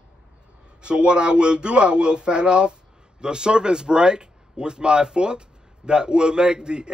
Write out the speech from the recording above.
So what I will do, I will fan off the service brake with my foot. That will make the